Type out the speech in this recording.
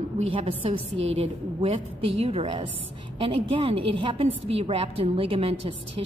We have associated with the uterus. And again, it happens to be wrapped in ligamentous tissue.